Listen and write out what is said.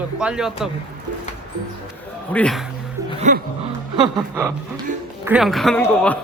빨리 왔다고. 우리 그냥 가는 거 봐.